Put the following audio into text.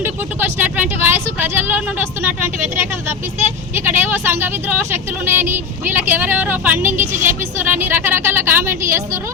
పుట్టుకొచ్చినటువంటి voice, ప్రజల్లో నుండి వస్తున్నటువంటి వ్యతిరేకత తప్పిస్తే ఇక్కడ ఏవో సంఘ విద్రోహ శక్తులు ఉన్నాయని, వీళ్ళకి ఎవరెవరో ఫండింగ్ ఇచ్చి చేపిస్తున్నారని రకరకాల కామెంట్లు చేస్తున్నారు.